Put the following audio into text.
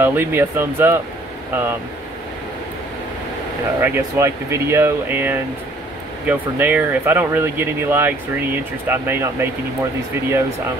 Leave me a thumbs up. I guess like the video and go from there. If I don't really get any likes or any interest, I may not make any more of these videos.